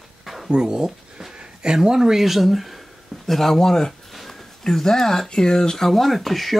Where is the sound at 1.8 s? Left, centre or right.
Centre.